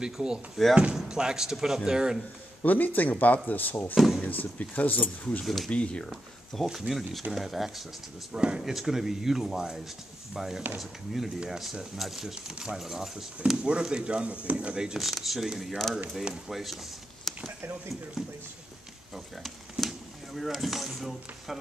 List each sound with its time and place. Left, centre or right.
0.0 s speech: centre
2.6 s speech: left
3.9 s speech: centre
4.2 s speech: left
5.4 s speech: centre
5.7 s speech: centre
6.0 s speech: centre
8.3 s speech: centre
8.6 s speech: centre
15.0 s speech: centre
19.1 s a sound: centre
20.3 s speech: centre